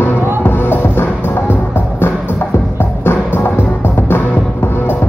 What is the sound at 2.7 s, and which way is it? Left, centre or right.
Music, left.